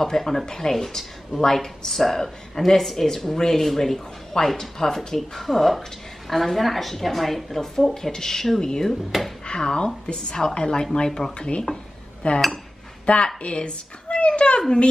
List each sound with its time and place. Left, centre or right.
0.0 s a woman's voice: centre
0.7 s a woman's voice: centre
7.9 s a woman's voice: centre
9.1 s speech: centre
9.5 s a woman's voice: left
12.2 s dishes: left
13.0 s a woman's voice: left
13.4 s a sound: left